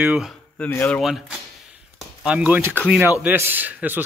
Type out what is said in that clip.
Than the other one. I'm going to clean out this. This was